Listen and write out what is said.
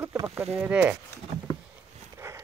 ってばっかりねで。